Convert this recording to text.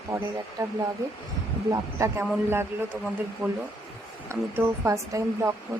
পরের একটা ব্লগে। ব্লগটা কেমন লাগলো তোমাদের বলো। আমি তো first time blog.